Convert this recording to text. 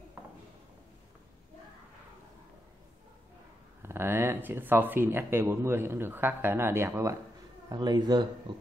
Đấy, chữ Sofirn SP40 cũng được khắc khá là đẹp các bạn, khắc laser.